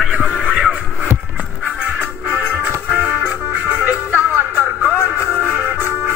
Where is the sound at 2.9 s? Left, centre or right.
Centre.